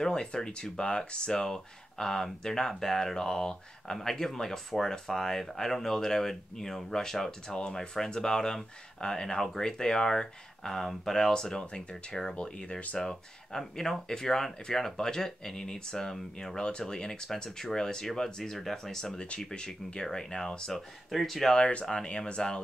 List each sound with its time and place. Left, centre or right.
0.0 s speech: centre
12.4 s speech: left; by 19.1 s centre
19.1 s speech: left
21.1 s speech: centre
21.5 s speech: left